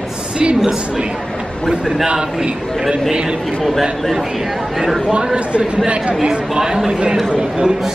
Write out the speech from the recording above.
Seamlessly with the Na'vi, the native people that live here. They require us to connect these biomechanical blue